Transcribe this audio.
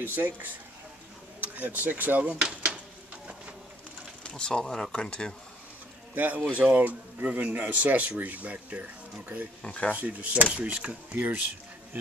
Six. Had six of them. What's all that hooked into? That was all driven accessories back there. Okay. Okay. See the accessories. Here's.